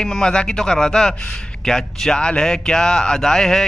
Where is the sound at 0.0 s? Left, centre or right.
Left.